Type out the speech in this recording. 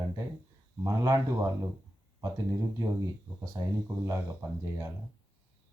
అంటే మనలాంటి వాళ్ళు ప్రతి నిరుద్యోగి ఒక సైనికుడిలాగా పనిచేయాలి.